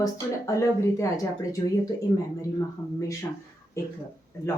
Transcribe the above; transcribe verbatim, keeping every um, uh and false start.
વસ્તુને અલગ રીતે આજે આપણે જોઈએ તો એ મેમરીમાં હંમેશા એક.